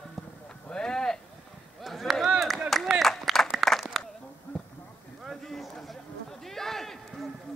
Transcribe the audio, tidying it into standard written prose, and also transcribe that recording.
Ouais. Bien joué.